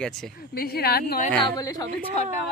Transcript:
আছে। বেশি রাত নয় তা বলে সবে 6টা।